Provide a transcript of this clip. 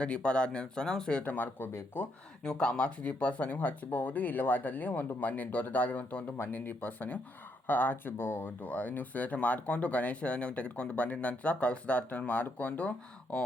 ದೀಪಾರಾಧನೆ ಸಹ ನಾವು ಸಿದ್ಧತೆ ಮಾಡ್ಕೋಬೇಕು. ನೀವು ಕಾಮಾಕ್ಷಿ ದೀಪ ಸಹ ನೀವು ಹಚ್ಚಬಹುದು, ಇಲ್ಲವಾದಲ್ಲಿ ಒಂದು ಮಣ್ಣಿನ ದೊಡ್ಡದಾಗಿರುವಂಥ ಒಂದು ಮಣ್ಣಿನ ದೀಪ ಸಹ ನೀವು ಹಚ್ಚಬಹುದು. ನೀವು ಸಿದ್ಧತೆ ಮಾಡಿಕೊಂಡು ಗಣೇಶ ನೀವು ತೆಗೆದುಕೊಂಡು ಬಂದಿದ ನಂತರ ಕಳಸದಾರ್ತನೆ ಮಾಡಿಕೊಂಡು.